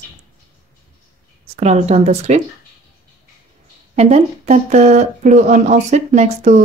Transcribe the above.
Scroll down the screen. And then tap the blue on off switch next to